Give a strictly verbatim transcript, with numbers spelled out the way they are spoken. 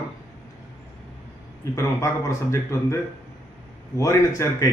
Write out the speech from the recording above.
இப்போ நம்ம பார்க்க போகிற சப்ஜெக்ட் வந்து ஓரின சேர்க்கை.